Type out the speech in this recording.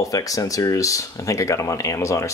Effect sensors. I think I got them on Amazon or